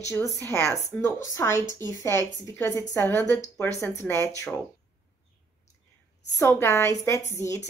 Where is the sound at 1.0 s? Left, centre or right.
Left.